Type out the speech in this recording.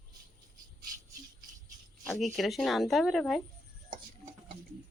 আর কি কেরোসিন আনতে হবে রে ভাই?